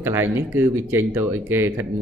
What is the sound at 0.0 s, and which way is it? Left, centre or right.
A man's voice, right.